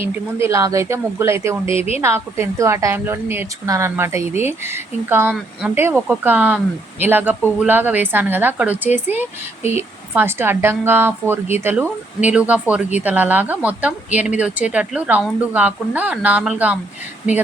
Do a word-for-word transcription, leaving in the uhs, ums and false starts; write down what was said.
ఇంటి ముందు ఇలాగైతే ముగ్గులు అయితే ఉండేవి. నాకు టెన్త్ ఆ టైంలోనే నేర్చుకున్నాను అనమాట ఇది. ఇంకా అంటే ఒక్కొక్క ఇలాగ పువ్వులాగా వేసాను కదా, అక్కడ వచ్చేసి ఈ ఫస్ట్ అడ్డంగా ఫోర్ గీతలు, నిలువుగా ఫోర్ గీతలు, అలాగా మొత్తం ఎనిమిది వచ్చేటట్లు రౌండ్ కాకుండా నార్మల్గా మిగతా.